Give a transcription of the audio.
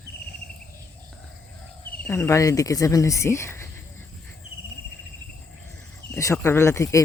তখন বাড়ির দিকে যাবেন হয়েছি। সকালবেলা থেকে।